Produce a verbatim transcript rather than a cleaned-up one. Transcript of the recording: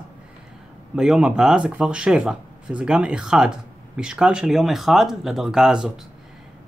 ביום הבא זה כבר שבע, וזה גם אחד. משקל של יום אחד לדרגה הזאת.